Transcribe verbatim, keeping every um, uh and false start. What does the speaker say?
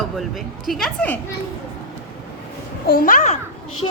বলবে, ঠিক আছে? ওমা।